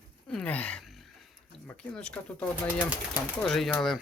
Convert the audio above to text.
Макіночка тут одна є, там теж є, але.